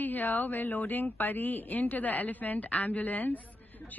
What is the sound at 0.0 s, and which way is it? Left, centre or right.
Speech, left.